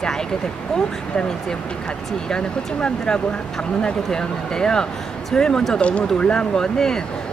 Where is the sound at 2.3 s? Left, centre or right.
Left.